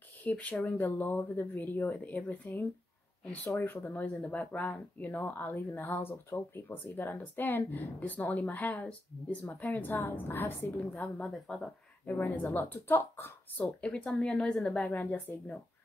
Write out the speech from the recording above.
Keep sharing the love, the video, the everything. And sorry for the noise in the background. You know, I live in a house of 12 people, so you gotta understand, this is not only my house, this is my parents' house. I have siblings, I have a mother, father. Everyone is allowed to talk. So every time you hear noise in the background, just ignore.